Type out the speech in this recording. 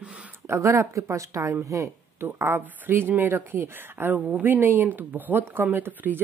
अगर आपके पास टाइम है तो आप फ्रिज में रखिए, और वो भी नहीं है तो बहुत कम है तो फ्रीजर।